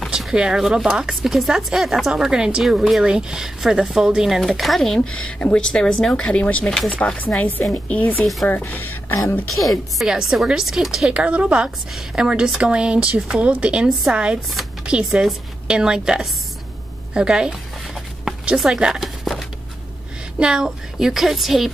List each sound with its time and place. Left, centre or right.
0.1 s speech: centre
5.4 s speech: centre
9.9 s speech: centre
18.6 s speech: centre